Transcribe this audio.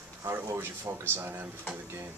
What was your focus on them before the game?